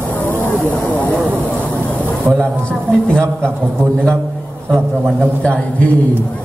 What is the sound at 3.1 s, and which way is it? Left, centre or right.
Speech, centre.